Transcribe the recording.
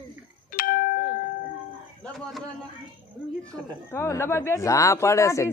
કહું ડબ્બા બેટી. ઝા પાડે છે.